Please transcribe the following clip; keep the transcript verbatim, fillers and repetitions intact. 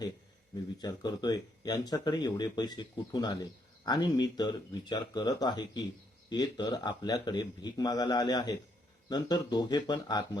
मी विचार करतोय, यांच्याकडे एवढे पैसे कुठून आले? आणि मी तर विचार करत आहे की ते तर आपल्याकडे भीक मागायला आले आहेत. नंतर दोघे पण आतमध्ये.